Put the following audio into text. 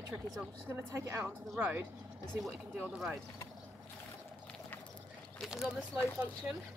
Tricky, so I'm just going to take it out onto the road and see what it can do on the road. This is on the slow function.